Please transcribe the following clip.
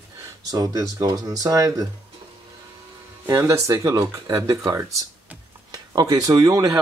So this goes inside, and let's take a look at the cards. Okay, so you only have